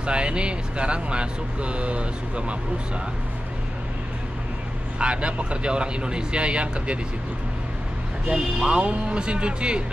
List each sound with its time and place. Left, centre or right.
0.0 s speech: right
4.9 s speech: right
8.3 s speech: right